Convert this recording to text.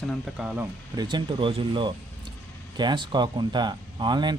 కాలం present రోజుల్లో cash కాకుండా online.